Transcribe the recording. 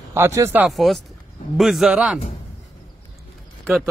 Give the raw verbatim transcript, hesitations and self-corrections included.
Acesta a fost Bâzăran Cătălin.